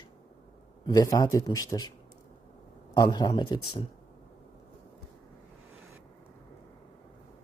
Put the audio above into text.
Vefat etmiştir. Allah rahmet etsin.